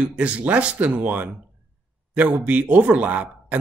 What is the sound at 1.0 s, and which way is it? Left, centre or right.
Speech, right.